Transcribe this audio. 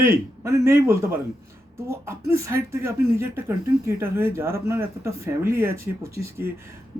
নেই, মানে নেই বলতে পারেন। তো আপনি সাইড থেকে আপনি নিজে একটা কন্টেন্ট ক্রিয়েটার হয়ে, যার আপনার এতটা ফ্যামিলি আছে, 25K।